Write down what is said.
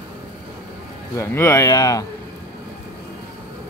Rửa người à.